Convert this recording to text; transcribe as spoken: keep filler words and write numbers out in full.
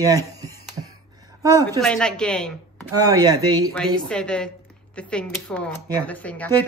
Yeah. Oh, we're just, playing that game. Oh yeah, the where the, you say the the thing before, yeah. or the thing after.